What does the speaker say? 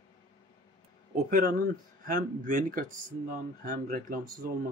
Opera'nın hem güvenlik açısından hem reklamsız olması.